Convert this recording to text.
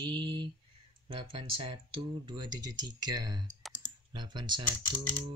81273 81.